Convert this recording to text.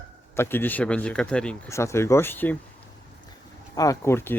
Taki dzisiaj będzie catering uszatej gości. A kurki.